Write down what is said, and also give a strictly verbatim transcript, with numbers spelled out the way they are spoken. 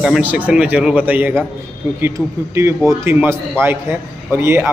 Comment section में ज़रूर बताइएगा, क्योंकि टू फिफ्टी भी बहुत ही मस्त बाइक है। और ये।